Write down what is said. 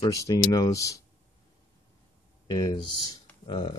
First thing you notice is